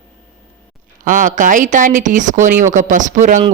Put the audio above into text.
ఆ కాగితాన్ని తీసుకొని ఒక పసుపు రంగు.